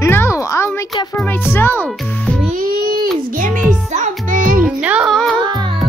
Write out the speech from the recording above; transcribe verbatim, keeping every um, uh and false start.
No, I'll make that for myself. Please, give me something. No.